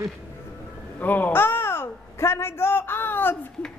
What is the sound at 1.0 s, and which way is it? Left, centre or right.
A child's voice, left.